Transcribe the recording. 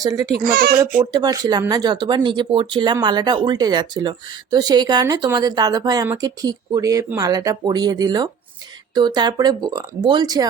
ঠিক মতো করে পরতে পারছিলাম না, যতবার নিজে পরছিলাম মালাটা উল্টে যাচ্ছিল। তো সেই কারণে তোমাদের দাদাভাই আমাকে ঠিক করে মালাটা পরিয়ে দিল। তো তারপরে বলছে।